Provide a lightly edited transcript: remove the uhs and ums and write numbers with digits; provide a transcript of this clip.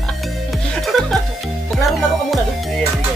Maglaro-laro ka muna doon. Sige, sige.